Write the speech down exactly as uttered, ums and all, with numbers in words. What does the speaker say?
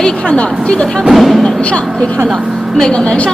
可以看到，这个它每个门上可以看到每个门上。